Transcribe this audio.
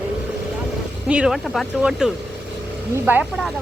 நீ ரோட்டை பார்த்து ஓட்டு. நீ பயப்படாத.